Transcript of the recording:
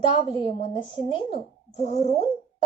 Вдавлюємо насінину в ґрунт.